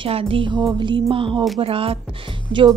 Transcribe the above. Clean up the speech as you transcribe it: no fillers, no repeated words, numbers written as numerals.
शादी हो, वलीमा हो, बारात, जो।